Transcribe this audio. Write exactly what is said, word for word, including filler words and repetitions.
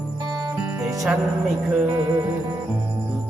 แต่ฉันไม่เคยดู